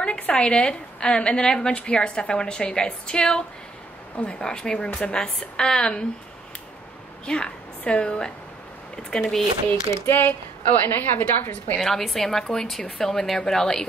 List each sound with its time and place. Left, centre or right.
0.0 s a woman's voice: centre
7.2 s a woman's voice: left
9.7 s speech: left
11.8 s a woman's voice: centre